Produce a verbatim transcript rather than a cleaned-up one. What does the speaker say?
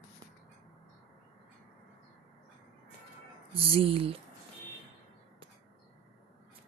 Zeal.